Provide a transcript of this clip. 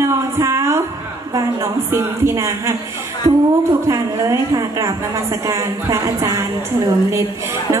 น้องเช้าบ้านหนองซิมที่นาฮักทุกท่านเลยค่ะกราบนมัสการพระอาจารย์เฉลิมฤทธิ์เนาะ